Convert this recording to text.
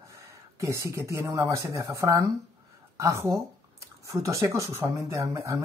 que sí que tiene una base de azafrán, ajo, frutos secos, usualmente